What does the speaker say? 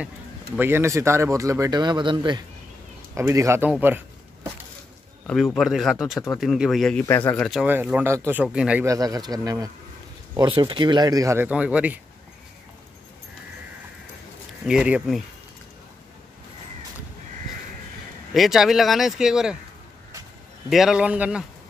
भैया ने सितारे बहुत लपेटे हुए हैं बदन पे। अभी दिखाता हूँ ऊपर, अभी ऊपर दिखाता हूँ छतवा तीन की भैया की पैसा खर्चा हुआ है। लोंडा तो शौकीन है ही पैसा खर्च करने में। और स्विफ्ट की भी लाइट दिखा देता हूँ एक बारी। ये रही अपनी। ये चाबी लगाना है इसकी एक बार, DRL on करना।